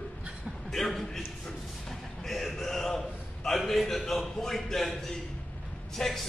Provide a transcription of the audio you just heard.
Air conditioner. And I made a point that the Texas.